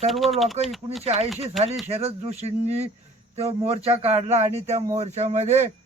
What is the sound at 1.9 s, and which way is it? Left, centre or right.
Speech, right.